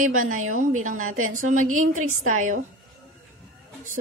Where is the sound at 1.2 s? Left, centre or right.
Right.